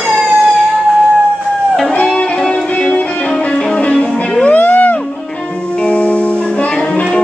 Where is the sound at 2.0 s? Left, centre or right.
Left.